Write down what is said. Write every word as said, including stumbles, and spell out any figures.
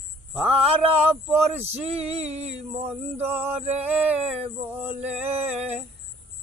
পাড়া পড়শি মন্দরে বলে।